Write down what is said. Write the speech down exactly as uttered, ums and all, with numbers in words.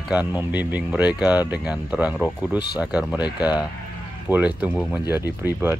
Akan membimbing mereka dengan terang Roh Kudus agar mereka boleh tumbuh menjadi pribadi.